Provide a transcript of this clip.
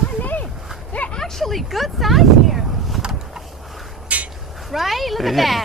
They're actually good size here. Right? Look at that.